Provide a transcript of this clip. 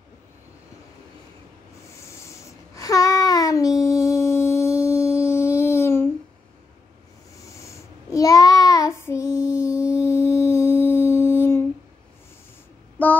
Hamim. Yasin.